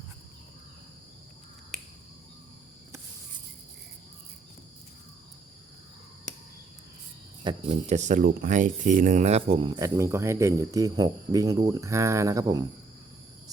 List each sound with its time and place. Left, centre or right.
7.4 s speech: right